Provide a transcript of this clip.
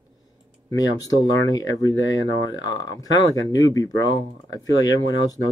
Me, I'm still learning every day, and I'm kind of like a newbie, bro. I feel like everyone else knows.